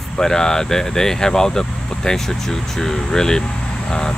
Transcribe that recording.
But they have all the potential to really